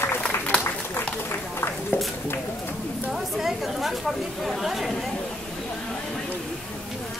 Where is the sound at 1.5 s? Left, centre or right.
Left.